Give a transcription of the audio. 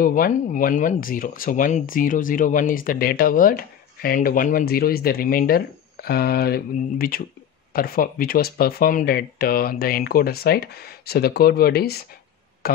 1 1 1 0. So 1001 is the data word and 110 is the remainder which was performed at the encoder side. So the code word is